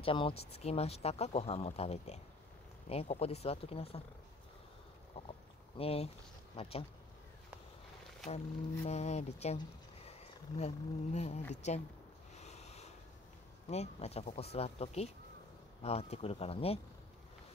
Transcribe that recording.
ちゃんも落ち着きましたか？ご飯も食べて。ね、ここで座っときなさい。ここ。ねえ、まーちゃん。まんまるちゃん。まんまるちゃん。ね、まーちゃんここ座っとき。回ってくるからね。